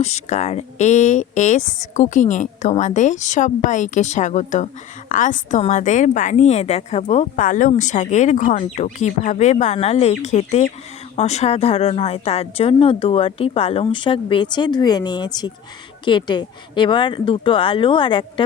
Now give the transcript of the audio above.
নমস্কার, AS কুকিংয়ে তোমাদের সবাইকে স্বাগত। আজ তোমাদের বানিয়ে দেখাবো পালং শাকের ঘন্ট। কিভাবে বানালে খেতে অসাধারণ হয়। তার জন্য দুয়াটি পালং শাক বেছে ধুয়ে নিয়েছি কেটে। এবার দুটো আলু আর একটা